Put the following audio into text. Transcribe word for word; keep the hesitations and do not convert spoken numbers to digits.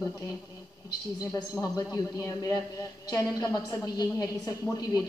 होते हैं, कुछ चीज़ें बस मोहब्बत ही होती हैं। मेरा चैनल का मकसद भी यही है कि सिर्फ मोटिवेट।